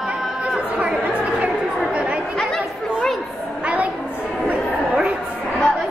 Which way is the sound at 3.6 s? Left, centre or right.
Right.